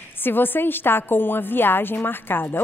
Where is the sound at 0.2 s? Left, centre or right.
Left.